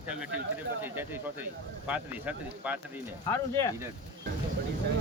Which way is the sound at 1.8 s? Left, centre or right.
Centre.